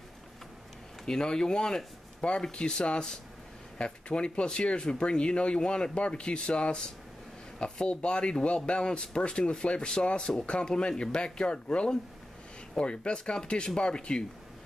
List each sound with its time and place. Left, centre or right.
1.0 s speech: centre